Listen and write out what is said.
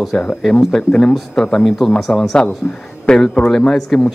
O sea, tenemos tratamientos más avanzados, pero el problema es que muchas